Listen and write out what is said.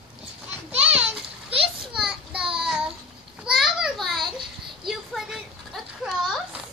And then this one, the flower one, you put it across.